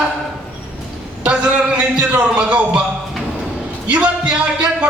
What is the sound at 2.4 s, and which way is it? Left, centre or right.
Speech, right.